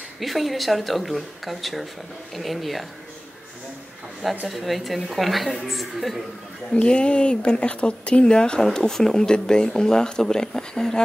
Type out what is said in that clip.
Wie van jullie zou dit ook doen? Couchsurfen in India. Laat het even weten in de comments. Jee, ik ben echt al 10 dagen aan het oefenen om dit been omlaag te brengen. En hij raakt.